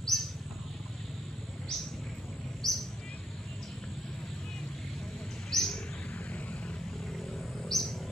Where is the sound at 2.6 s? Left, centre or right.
Centre.